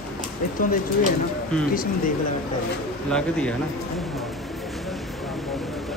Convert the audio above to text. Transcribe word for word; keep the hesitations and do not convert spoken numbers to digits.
इत्थों दे चूहे ना किस्म देख लै लगदी है ना।